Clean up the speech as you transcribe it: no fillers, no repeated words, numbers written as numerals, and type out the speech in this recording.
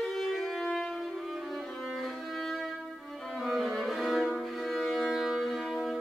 (no speech)